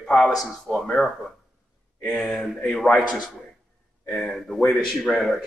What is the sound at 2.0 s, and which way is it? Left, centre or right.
A man's voice, centre.